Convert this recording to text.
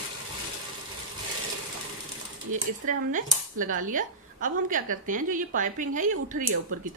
ये इस तरह हमने लगा लिया। अब हम क्या करते हैं, जो ये पाइपिंग है ये उठ रही है ऊपर की।